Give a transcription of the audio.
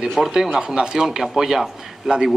Deporte, una fundación que apoya la divulgación.